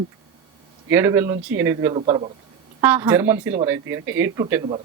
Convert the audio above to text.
7,000 నుంచి 8,000 రూపాయలు పడుతుంది. జర్మన్ సిల్వర్ అయితే కనుక 8 to 10 పడుతుంది.